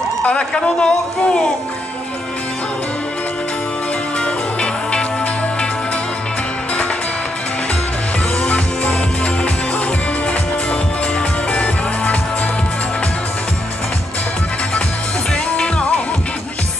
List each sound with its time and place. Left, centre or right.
0.2 s a man's voice: left
4.2 s music: left
8.4 s music: left
10.7 s music: left